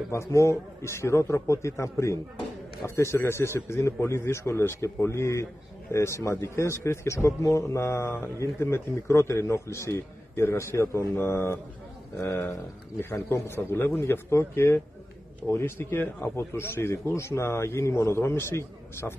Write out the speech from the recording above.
Βαθμό ισχυρότερο από ό,τι ήταν πριν. Αυτές οι εργασίες, επειδή είναι πολύ δύσκολες και πολύ σημαντικές, κρίθηκε σκόπιμο να γίνεται με τη μικρότερη ενόχληση η εργασία των μηχανικών που θα δουλεύουν. Γι' αυτό και ορίστηκε από τους ειδικούς να γίνει η μονοδρόμηση σε